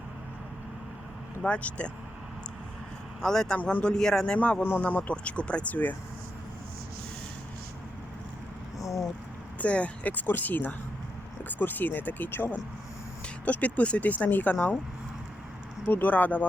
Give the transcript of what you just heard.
Бачите? Але там гондольєра нема, воно на моторчику працює. О, це екскурсійний такий човен. Тож підписуйтесь на мій канал. Буду рада вас.